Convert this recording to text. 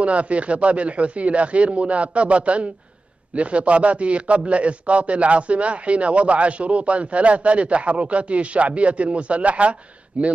في خطاب الحوثي الأخير مناقضة لخطاباته قبل إسقاط العاصمة، حين وضع شروطا ثلاثة لتحركاته الشعبية المسلحة، من.